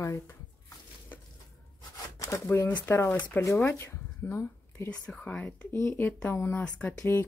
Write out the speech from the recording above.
Как бы я ни старалась поливать, но пересыхает. И это у нас каттлея.